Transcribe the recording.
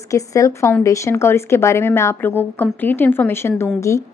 के silk foundation का, और इसके बारे में मैं आप लोगों को कंप्लीट इन्फॉर्मेशन दूंगी।